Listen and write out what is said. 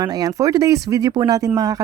Ayan, for today's video po natin mga